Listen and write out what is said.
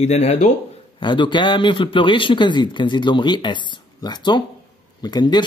إذا هادو كاملين في ال pluriel شنو كنزيد؟ كنزيد لهم غير s. لاحظتوا؟ ما كنديرش.